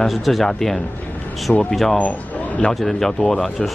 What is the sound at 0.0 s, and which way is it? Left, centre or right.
Speech, centre.